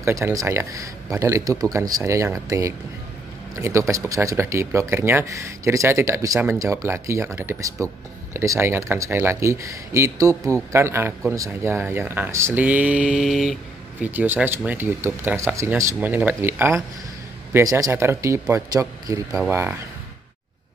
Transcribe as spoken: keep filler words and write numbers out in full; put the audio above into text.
Ke channel saya. Padahal itu bukan saya yang ngetik. Itu Facebook saya sudah diblokirnya, jadi saya tidak bisa menjawab lagi yang ada di Facebook. Jadi saya ingatkan sekali lagi, itu bukan akun saya yang asli. Video saya semuanya di YouTube, transaksinya semuanya lewat W A. Biasanya saya taruh di pojok kiri bawah.